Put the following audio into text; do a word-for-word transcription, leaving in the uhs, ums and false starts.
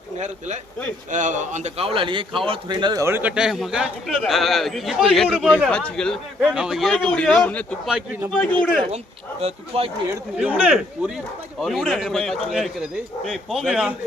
நேரத்தில் அந்த காவலாளியை காவல்துறையினர் வலுக்கட்டாயமாக அஹ், ஜீப்பில் ஏற்றக்கூடிய காட்சிகள் நாம் ஏற்க முடியுது. உடனே துப்பாக்கி நம்ம துப்பாக்கி எடுத்து கூறி அவர்கள் ஏற்றக்கூடிய காட்சிகள் இருக்கிறது. போங்கயா.